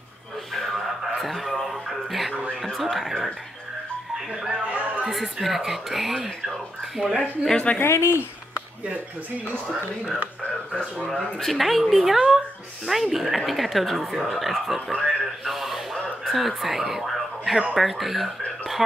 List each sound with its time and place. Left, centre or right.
0.5 s music: centre
2.7 s speech: centre
4.6 s a sound: right
5.0 s speech: centre
7.2 s speech: centre
7.8 s speech: left
11.3 s speech: centre
15.0 s a sound: centre
17.7 s speech: centre